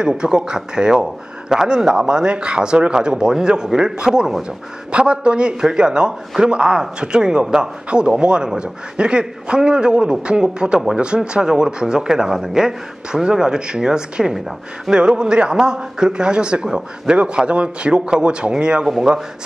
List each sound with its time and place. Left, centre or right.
0.0 s speech: centre